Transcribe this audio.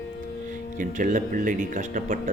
என் செல்லப்பிள்ளை, நீ கஷ்டப்பட்ட.